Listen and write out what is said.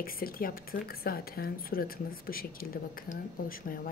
Eksilt yaptık. Zaten suratımız bu şekilde bakın oluşmaya.